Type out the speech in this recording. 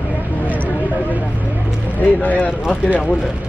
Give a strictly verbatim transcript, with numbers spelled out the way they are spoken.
Sí, no, ya no quería una.